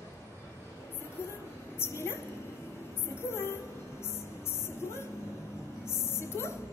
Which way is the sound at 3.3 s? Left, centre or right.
Left.